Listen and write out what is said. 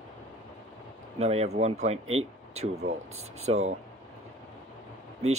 Now we have 1.82 volts. So these